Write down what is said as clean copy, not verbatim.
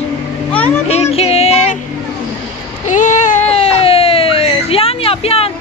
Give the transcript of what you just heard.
2, 3. Yan yap, yan.